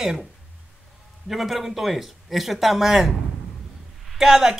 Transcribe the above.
Yo me pregunto eso. Eso está mal. Cada